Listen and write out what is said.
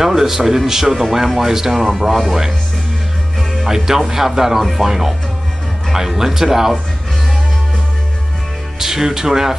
Noticed I didn't show The Lamb Lies Down on Broadway. I don't have that on vinyl. I lent it out 2.5